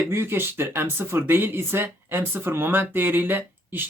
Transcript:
Büyük eşittir M0 değil ise M0 moment değeriyle.